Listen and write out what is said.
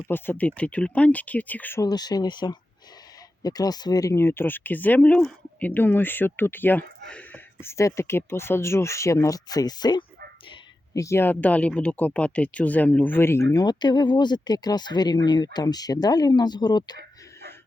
Посадити тюльпанчиків, ті, що лишилися. Якраз вирівнюю трошки землю. І думаю, що тут я все-таки посаджу ще нарциси. Я далі буду копати цю землю, вирівнювати, вивозити. Якраз вирівнюю там ще далі у нас город.